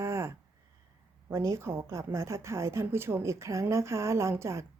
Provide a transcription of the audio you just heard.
วันนี้ขอกลับมาทักทายท่านผู้ชมอีกครั้งนะคะ หลังจาก